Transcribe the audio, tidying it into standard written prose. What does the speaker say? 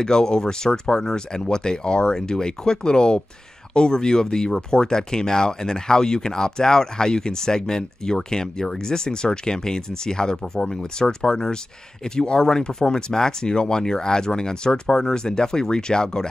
Go over search partners and what they are and do a quick little overview of the report that came out, and then how you can opt out, how you can segment your existing search campaigns and see how they're performing with search partners. If you are running Performance Max and you don't want your ads running on search partners, then definitely reach out, go to